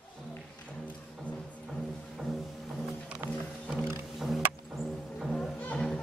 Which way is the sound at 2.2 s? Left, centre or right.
Centre.